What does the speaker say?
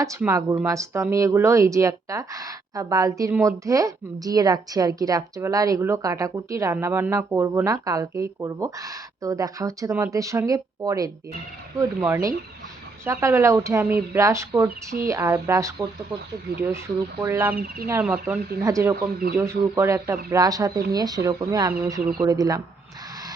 মাগুর মাছ। তো আমি এগুলো এই যে একটা বালতির মধ্যে জিয়ে রাখছি আর কি রাত্রেবেলা। আর এগুলো কাটাকুটি রান্নাবান্না করব না, কালকেই করব। তো দেখা হচ্ছে তোমাদের সঙ্গে পরের দিন। Good morning. সকালবেলা উঠে আমি ব্রাশ করছি, আর ব্রাশ করতে করতে ভিডিও শুরু করলাম টিনার মতন। টিনা যেরকম ভিডিও শুরু করে একটা ব্রাশ হাতে নিয়ে, সেরকমই আমিও শুরু করে দিলাম।